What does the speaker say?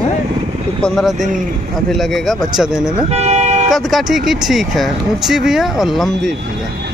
कि 15 दिन अभी लगेगा बच्चा देने में। कद काठी की ठीक है, ऊंची भी है और लंबी भी है।